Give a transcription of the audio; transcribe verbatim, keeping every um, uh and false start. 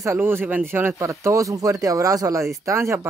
Saludos y bendiciones para todos. Un fuerte abrazo a la distancia.